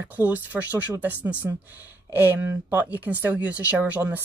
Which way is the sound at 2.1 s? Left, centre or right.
Right.